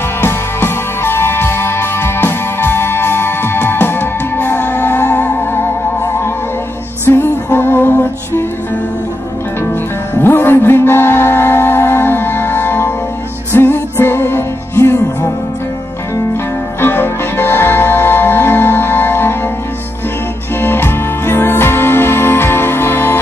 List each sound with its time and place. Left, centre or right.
0.2 s music: left
7.1 s music: left
10.2 s music: left
16.8 s music: left
20.6 s music: left